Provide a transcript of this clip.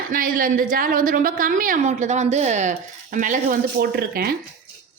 நான் இதில் இந்த ஜாரில் வந்து ரொம்ப கம்மி அமௌண்ட்டில் தான் வந்து மிளகு வந்து போட்டிருக்கேன்.